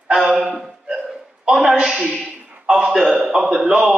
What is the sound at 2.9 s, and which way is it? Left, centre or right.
A man's voice, centre.